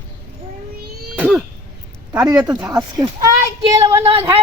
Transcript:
তাড়ির এত ঝাঁস কেন? এই কি হলো বন্ধু, আমার ঘাড়ে।